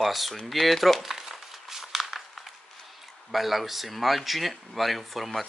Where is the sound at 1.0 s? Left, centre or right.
Centre.